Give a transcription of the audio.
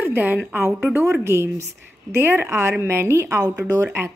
Than outdoor games, there are many outdoor.